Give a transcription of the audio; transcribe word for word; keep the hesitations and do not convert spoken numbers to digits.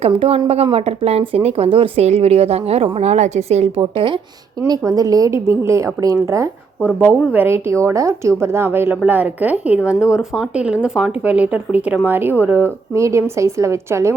Welcome to Anbagam water plants. இன்றைக்கி வந்து ஒரு சேல் வீடியோ தாங்க. ரொம்ப நாள் ஆச்சு சேல் போட்டு. இன்றைக்கி வந்து லேடி பிங்லே அப்படின்ற ஒரு பவுல் வெரைட்டியோட டியூபர் தான் அவைலபிளாக இருக்குது. இது வந்து ஒரு ஃபார்ட்டிலேருந்து forty five litre பிடிக்கிற மாதிரி ஒரு மீடியம் சைஸில் வச்சாலே.